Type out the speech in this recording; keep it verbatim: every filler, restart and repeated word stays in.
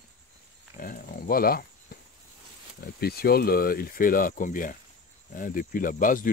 Hein, on voit là. Un pétiole, il fait là combien? Hein, depuis la base du